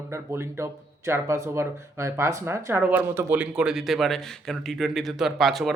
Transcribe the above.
বোলিংটাও 4-5 over, 5 না 4 over মতো bowling করে দিতে পারে, কেন টি-20তে তো আর 5 ওভার।